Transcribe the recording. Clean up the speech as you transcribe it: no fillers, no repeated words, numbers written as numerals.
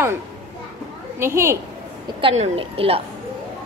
నిహి ఇక్కడ నుండి ఇలా.